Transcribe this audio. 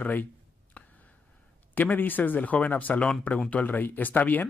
Rey. ¿Qué me dices del joven Absalón?, preguntó el rey. ¿Está bien?